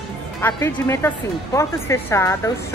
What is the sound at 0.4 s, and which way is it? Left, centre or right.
Speech, centre.